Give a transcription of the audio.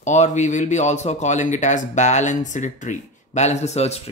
Or we will be also calling it as balanced tree, balanced search tree.